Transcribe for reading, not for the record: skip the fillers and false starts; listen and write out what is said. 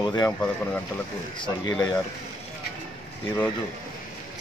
ఉదయం 11 గంటలకు స్వర్గీయులయ్యారు. ఈరోజు